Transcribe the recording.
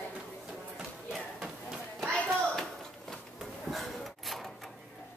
Michael!